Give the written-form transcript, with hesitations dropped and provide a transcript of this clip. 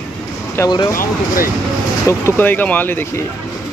क्या बोल रहे हो? तो तुकराई का माल है देखिए।